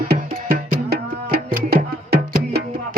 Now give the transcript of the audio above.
Ni hak suci buah.